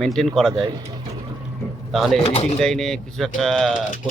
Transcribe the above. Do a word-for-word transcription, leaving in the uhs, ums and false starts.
Maintain করা যায়, তাহলে এডিটিং লাইনে কিছু একটা।